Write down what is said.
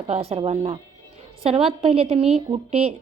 सकाळ सर्वांना. सर्वात पहिले तर मी उठते.